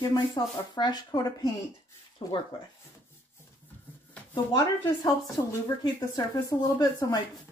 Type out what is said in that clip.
Give myself a fresh coat of paint to work with. The water just helps to lubricate the surface a little bit so my